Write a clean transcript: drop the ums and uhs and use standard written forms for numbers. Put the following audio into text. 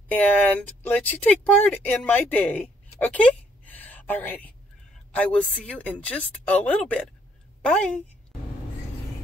And let you take part in my day. Okay? Alrighty. I will see you in just a little bit. Bye.